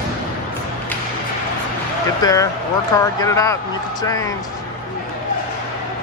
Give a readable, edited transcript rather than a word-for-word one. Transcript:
Get there, work hard, get it out, and you can change.